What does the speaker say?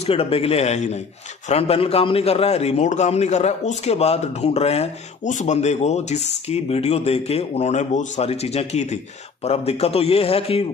के डब्बे के लिए है ही नहीं। फ्रंट पैनल काम नहीं कर रहा है, रिमोट काम नहीं कर रहा है। उसके बाद ढूंढ रहे हैं उस बंदे को जिसकी वीडियो देख के उन्होंने बहुत सारी चीजें की थी। पर अब दिक्कत तो ये है कि